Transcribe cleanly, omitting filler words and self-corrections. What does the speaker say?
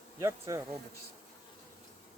Як це робиться?